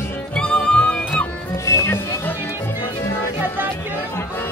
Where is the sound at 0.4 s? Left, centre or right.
Centre.